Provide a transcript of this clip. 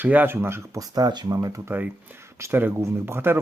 Przyjaciół, naszych postaci. Mamy tutaj czterech głównych bohaterów.